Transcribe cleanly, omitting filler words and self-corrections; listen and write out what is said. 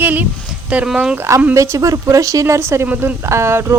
गेली तर मग आंब्याची भरपूर अशी नर्सरीमधून.